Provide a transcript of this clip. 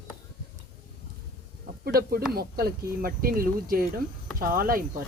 అప్పుడప్పుడు మొక్కలకి మట్టిని లూజ్ చేయడం చాలా ఇంపార్టెంట్.